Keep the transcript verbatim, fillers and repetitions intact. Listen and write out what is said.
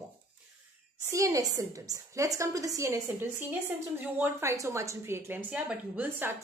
C N S symptoms. Let's come to the C N S symptoms. C N S symptoms you won't find so much in preeclampsia, but you will start